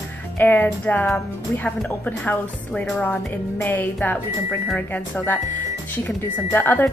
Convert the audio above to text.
And we have an open house later on in May that we can bring her again so that she can do some other